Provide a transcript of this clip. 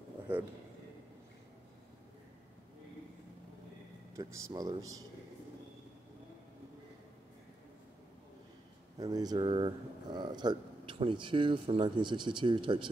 Ahead. Dick Smothers. And these are Type 22 from 1962, Type